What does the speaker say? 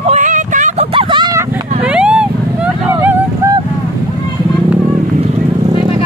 Weh, takut ka saya.